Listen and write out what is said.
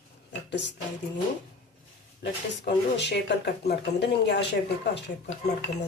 ಲಟ್ಟಿಸ್ತಾ ಇದ್ದೀನಿ. ಲಟ್ಟಿಸ್ಕೊಂಡು ಶೇಪಲ್ಲಿ ಕಟ್ ಮಾಡ್ಕೊಬೋದು. ನಿಮ್ಗೆ ಯಾವ ಶೇಪ್ ಬೇಕೋ ಆ ಶೇಪ್ ಕಟ್ ಮಾಡ್ಕೊಬೋದು.